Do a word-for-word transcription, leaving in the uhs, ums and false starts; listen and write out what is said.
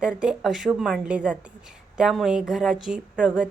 तर ते अशुभ मानले जाते. त्यामुळे घराची प्रगती.